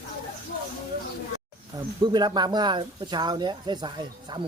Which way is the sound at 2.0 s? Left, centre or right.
Centre.